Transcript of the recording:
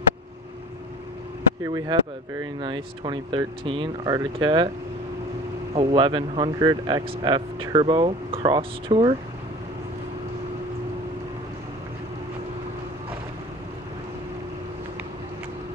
Here we have a very nice 2013 Arctic Cat 1100 XF Turbo Crosstour.